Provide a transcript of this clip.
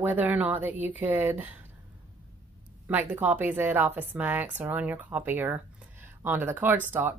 Whether or not that you could make the copies at OfficeMax or on your copier onto the cardstock.